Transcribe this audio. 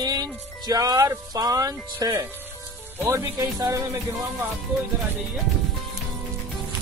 3, 4, 5, 6 और भी कई सारे में मैं गिनवाऊंगा आपको। इधर आ जाइए।